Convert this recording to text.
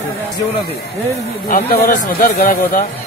જેવું નથી. આવતા વર્ષ વધારે ગ્રાહકો હતા.